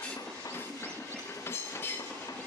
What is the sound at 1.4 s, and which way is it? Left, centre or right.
Train, left.